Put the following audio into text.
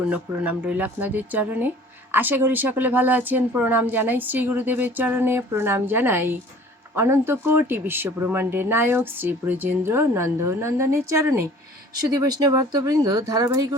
পূর্ণ প্রণাম রইল আপনাদের চরণে। আশা করি সকলে ভালো আছেন। প্রণাম জানাই শ্রী গুরুদেবের চরণে, প্রণাম জানাই অনন্ত কোটি বিশ্ব ব্রহ্মাণ্ডের নায়ক শ্রী ব্রজেন্দ্র নন্দনের চরণে। সুধী বৈষ্ণব ভক্তবৃন্দ, ধারাবাহিক।